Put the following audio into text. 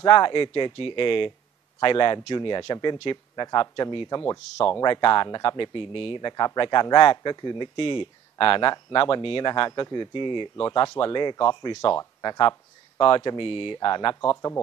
Mazda AJGA Thailand Junior Championship นะครับจะมีทั้งหมด 2 รายการนะครับในปีนี้นะครับรายการแรกก็คือที่ณวันนี้นะฮะก็คือที่ Lotus Valley Golf Resort นะครับก็จะมีนักกอล์ฟทั้งหมด